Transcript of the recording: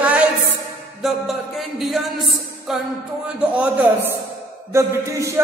As the Burgundians controlled the others, the British.